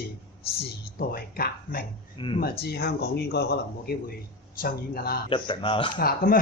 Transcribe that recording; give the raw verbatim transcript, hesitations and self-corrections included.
時代革命》，咁啊知香港應該可能冇機會上演㗎啦。一定啦。啊，咁啊。